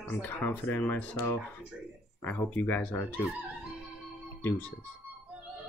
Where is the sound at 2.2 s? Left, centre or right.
Left.